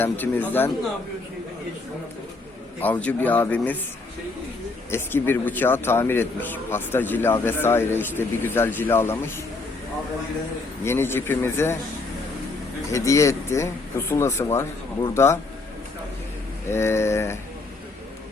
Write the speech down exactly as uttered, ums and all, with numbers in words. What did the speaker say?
Semtimizden avcı bir abimiz eski bir bıçağı tamir etmiş. Pasta cila vesaire, işte bir güzel cilalamış. Yeni cipimizi hediye etti. Pusulası var. Burada ee,